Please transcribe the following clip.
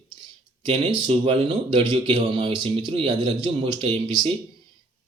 તેને સુવાલીનો દરિયો કહેવામાં આવે છે. મિત્રો, યાદ રાખજો, મોસ્ટ આઈએમપી છે.